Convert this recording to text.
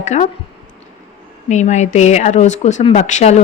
మేమైతే ఆ రోజు కోసం భక్ష్యాలు.